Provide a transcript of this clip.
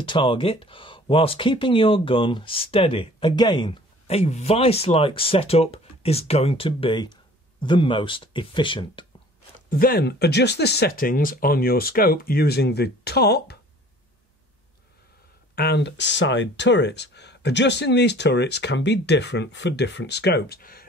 Target whilst keeping your gun steady. Again, a vice-like setup is going to be the most efficient. Then adjust the settings on your scope using the top and side turrets. Adjusting these turrets can be different for different scopes.